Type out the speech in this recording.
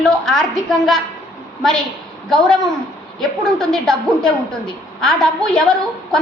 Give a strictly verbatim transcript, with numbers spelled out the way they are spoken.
ఆర్థికంగా మరి గౌరవం ఎప్పుడు ఉంటుంది? డబ్బు ఉంటే ఉంటుంది. ఆ డబ్బు ఎవరు?